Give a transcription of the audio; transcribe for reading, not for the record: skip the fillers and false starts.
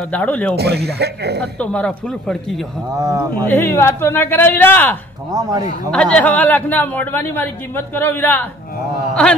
દાડો લેવો પડે વીરા. આજ તો મારા ફૂલ ફડકી ગયો. એવી વાતો ના કરાય વીરા. આજે 1.25 લાખના મોડવાની મારી કિંમત કરો વીરા.